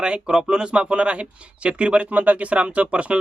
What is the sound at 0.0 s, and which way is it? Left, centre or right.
Speech, centre.